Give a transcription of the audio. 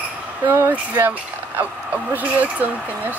О, тебя обожрется он, конечно.